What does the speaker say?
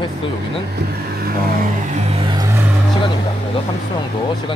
횟수, 여기는 시간입니다. 그래서 30초 정도 시간.